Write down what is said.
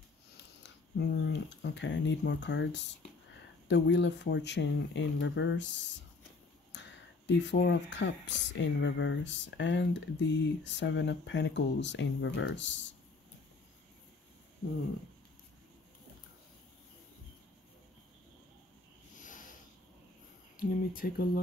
Okay, I need more cards. The Wheel of Fortune in reverse, the Four of Cups in reverse, and the Seven of Pentacles in reverse. Let me take a look.